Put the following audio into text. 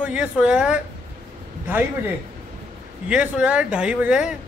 तो ये सोया है 2:30 बजे, ये सोया है 2:30 बजे।